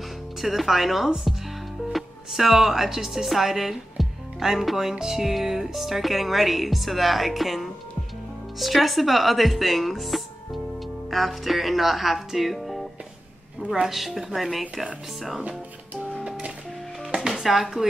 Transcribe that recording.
to the finals. So I've just decided I'm going to start getting ready so that I can stress about other things after and not have to rush with my makeup. So that's exactly